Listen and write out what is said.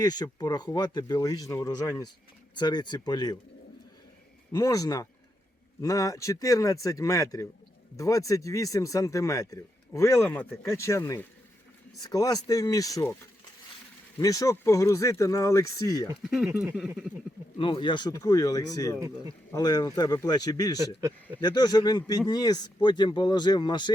Щоб порахувати біологічну врожайність цариці полів. Можна на 14 метрів 28 сантиметрів виламати качани, скласти в мішок. Мішок погрузити на Олексія. Ну, я шуткую, Олексію, але на тебе плечі більше. Для того, щоб він підніс, потім положив машину.